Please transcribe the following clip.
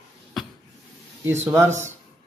इस वर्ष।